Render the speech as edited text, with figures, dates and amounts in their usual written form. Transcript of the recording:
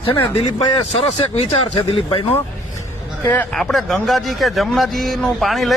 છે ને દિલીપભાઈએ સરસ એક વિચાર છે દિલીપભાઈનો કે આપણે ગંગાજી કે જમનાજીનું પાણી લઈ.